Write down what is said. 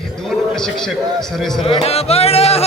हे दोन प्रशिक्षक सर्वे सर्व.